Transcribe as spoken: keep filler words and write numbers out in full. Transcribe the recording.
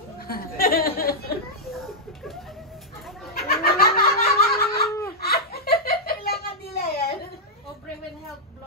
Kailangan nila yan. Aubrey will help.